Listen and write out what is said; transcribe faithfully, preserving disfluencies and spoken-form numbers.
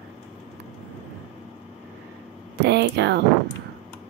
There you go.